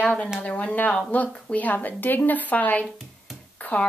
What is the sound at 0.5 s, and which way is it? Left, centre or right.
Speech, left.